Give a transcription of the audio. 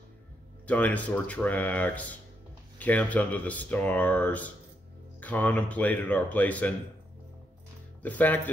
dinosaur tracks, camped under the stars, contemplated our place. And the fact